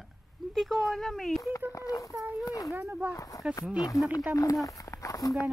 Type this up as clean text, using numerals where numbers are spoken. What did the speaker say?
Hindi ko alam eh. Dito na rin tayo eh. Gaano ba ka-steep? Nakita mo na kung gaano.